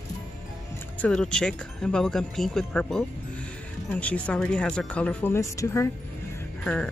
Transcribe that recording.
It's a little chick in bubblegum pink with purple, and she's already has her colorfulness to her. Her